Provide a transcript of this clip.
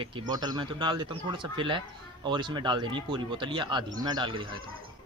की बोतल में तो डाल देता हूँ, थोड़ा सा फिल है और इसमें डाल देनी है पूरी बोतल या आधी, मैं डाल के दिखा देता हूँ।